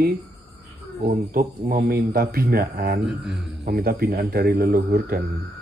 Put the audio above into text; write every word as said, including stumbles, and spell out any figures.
Untuk meminta binaan, meminta binaan dari leluhur dan.